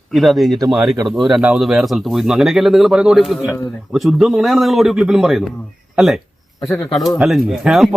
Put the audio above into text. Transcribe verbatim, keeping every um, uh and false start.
ഇത് അത് കഴിഞ്ഞിട്ട് മാറി കിടന്നു, രണ്ടാമത് വേറെ സ്ഥലത്ത് പോയിരുന്നു, അങ്ങനെയൊക്കെയല്ലേ നിങ്ങൾ പറയുന്ന ഓഡിയോ ക്ലിപ്പിൽ? അപ്പൊ ശുദ്ധ നുണയാണ് നിങ്ങൾ ഓഡിയോ ക്ലിപ്പിലും പറയുന്നത്, അല്ലേ? പക്ഷെ കടുവ അല്ല, ഞാൻ.